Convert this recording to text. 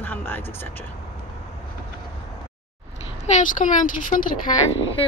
Handbags, etc. Now just come around to the front of the car. Here.